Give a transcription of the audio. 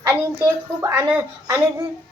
आणि ते खूप आनंदित.